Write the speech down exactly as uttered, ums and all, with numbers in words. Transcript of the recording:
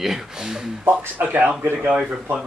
You. Box. Okay, I'm going to go over and point.